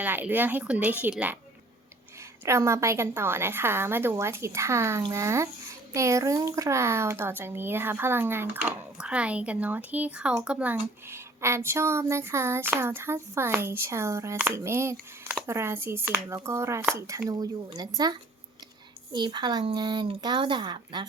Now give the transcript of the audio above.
ลาย ๆ เรื่องให้คุณได้คิดแหละ เรามาไปกันต่อนะคะ มาดูว่าทิศทางนะ ในเรื่องราวต่อจากนี้นะคะ พลังงานของใครกันเนาะที่เขากำลังแอบชอบนะคะ ชาวธาตุไฟ ชาวราศีเมษ ราศีสิงห์แล้วก็ราศีธนูอยู่นะจ๊ะ มีพลังงาน9ดาบนะ